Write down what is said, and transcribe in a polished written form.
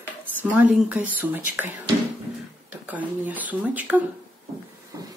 С маленькой сумочкой. Такая у меня сумочка.